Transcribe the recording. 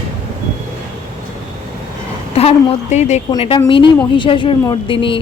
তার মধ্যেই দেখুন এটা মিনি মহিষাসুর মর্দিনী।